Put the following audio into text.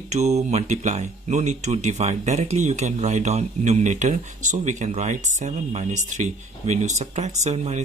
To multiply, no need to divide, directly you can write down numerator. So we can write 7 minus 3. When you subtract 7 minus